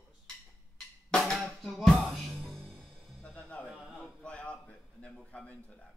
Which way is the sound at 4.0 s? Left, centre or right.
Centre.